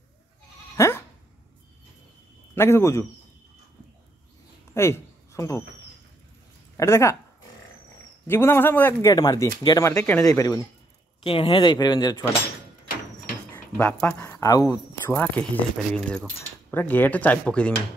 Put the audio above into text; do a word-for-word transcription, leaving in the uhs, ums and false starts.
ହେଁ ନା କିଛି କହୁଛୁ? ଏଇ ଶୁଣୁ, ଏଠି ଦେଖା, ଯିବୁ ନା ମଶା? ମୁଁ ଗେଟ୍ ମାରିଦିଏ, ଗେଟ୍ ମାରିଦିଏ। କେଣେ ଯାଇପାରିବନି, କେଣେ ଯାଇପାରିବନି ଛୁଆଟା। ବାପା ଆଉ ଛୁଆ କେହି ଯାଇପାରିବେନି। ଦେଖ, ପୁରା ଗେଟ୍ ଚାବି ପକେଇଦେମି।